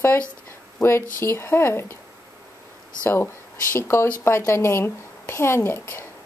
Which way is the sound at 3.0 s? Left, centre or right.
Left.